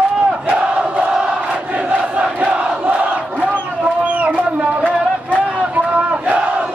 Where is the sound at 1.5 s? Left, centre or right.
Right.